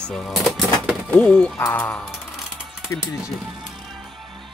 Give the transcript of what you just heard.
오, 아, 스킨 피니시.